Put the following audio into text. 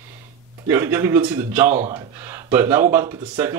You can really see the jawline. But now we're about to put the second